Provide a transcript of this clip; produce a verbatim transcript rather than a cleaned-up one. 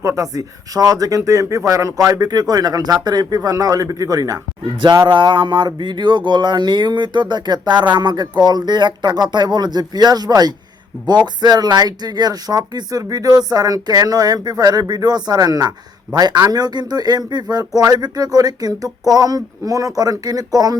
করতেছি। সহজে কিন্তু এমপ্লিফায়ার আমি কয় বিক্রি করি না, কারণ জাতের এমপ্লিফায়ার না হলে বিক্রি করি না। যারা আমার ভিডিওগুলা নিয়মিত দেখে তারা আমাকে কল দিয়ে একটা কথাই বলে যে পিয়াস ভাই, বক্সের লাইটিংয়ের সব কিছুর ভিডিও ছাড়েন, কেন এমপ্লিফায়ারের ভিডিও ছাড়েন না? ভাই, আমিও কিন্তু এমপ্লিফায়ার কয় বিক্রি করি, কিন্তু কম মনে করেন কিনি কম।